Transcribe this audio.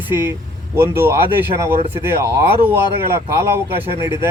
ಒಂದು ಆದೇಶನ ಹೊರಡಿಸಿದೆ. 6 ವಾರಗಳ ಕಾಲಾವಕಾಶ ನೀಡಿದೆ.